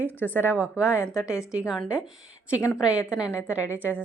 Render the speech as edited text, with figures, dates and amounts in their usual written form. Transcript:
చూసారా, వహ్వా ఎంతో టేస్టీగా ఉండే చికెన్ ఫ్రై అయితే నేనైతే రెడీ చేసేసాను.